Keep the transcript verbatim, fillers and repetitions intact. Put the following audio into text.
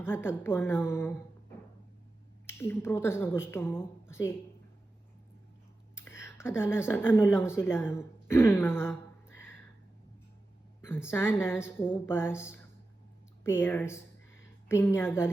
Makatagpo ng yung prutas na gusto mo. Kasi kadalasan ano lang sila, mga mansanas, ubas, pears, pinya galing.